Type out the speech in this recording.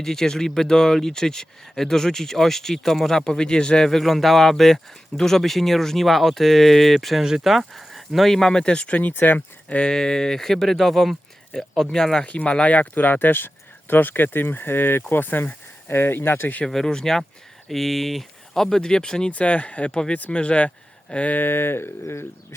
Jeżeli by dorzucić ości, to można powiedzieć, że wyglądałaby, dużo by się nie różniła od pszenżyta. No i mamy też pszenicę hybrydową, odmiana Himalaya, która też troszkę tym kłosem inaczej się wyróżnia. I obydwie pszenice, powiedzmy, że